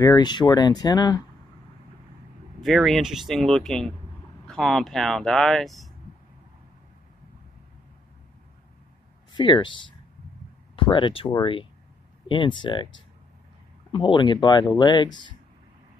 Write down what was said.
Very short antenna. Very interesting looking compound eyes. Fierce predatory insect. I'm holding it by the legs.